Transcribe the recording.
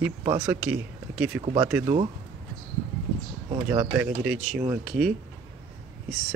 E passo aqui. Aqui fica o batedor, onde ela pega direitinho aqui e